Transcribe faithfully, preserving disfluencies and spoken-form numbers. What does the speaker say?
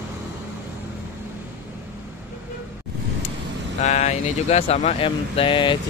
Nah, ini juga sama M T.